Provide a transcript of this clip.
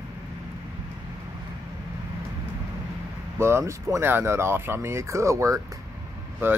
But I'm just pointing out another option. I mean, it could work, but